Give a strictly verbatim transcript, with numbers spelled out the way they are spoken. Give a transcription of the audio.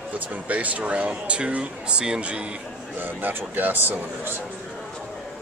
That's been based around two C N G uh, natural gas cylinders.